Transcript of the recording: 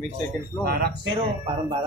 May second floor. Barracks. Pero parang barracks.